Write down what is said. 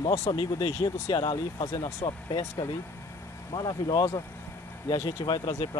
Nosso amigo Dejinha do Ceará ali, fazendo a sua pesca ali, maravilhosa. E a gente vai trazer para